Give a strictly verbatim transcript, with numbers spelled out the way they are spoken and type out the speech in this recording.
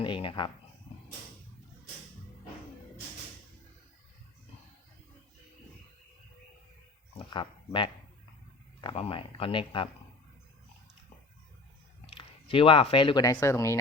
นเองนะครับ นะครับ back กลับมาใหม่ connect ครับ ชื่อว่า Face Recognizer ตรงนี้